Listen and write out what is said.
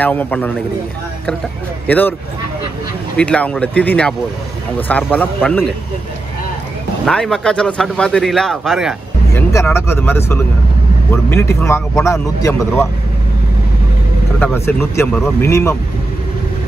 ஞாபகமாக பண்ணணும்னு நினைக்கிறீங்க? கரெக்டாக ஏதோ ஒரு வீட்டில் அவங்களோட திதி ஞாபகம் வரும். அவங்க சார்பாலாம் பண்ணுங்க. நாய் மக்காச்சோளம் சாப்பிட்டு பார்த்துக்கிறீங்களா? பாருங்க எங்கே நடக்கும் அது மாதிரி சொல்லுங்கள். ஒரு மினி டிஃபன் வாங்க போனால் 150 ரூபா. கரெக்டாக பஸ் 150 ரூபா மினிமம்.